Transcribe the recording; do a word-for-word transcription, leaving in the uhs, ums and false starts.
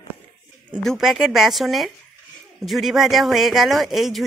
দু প্যাকেট বেসনের ঝুরি ভাজা হয়ে গেল। এই ঝুরি।